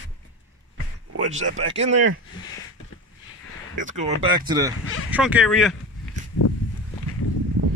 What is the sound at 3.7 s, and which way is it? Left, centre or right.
Speech, centre.